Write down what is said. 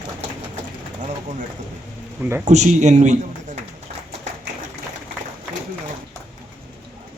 Khushi NV.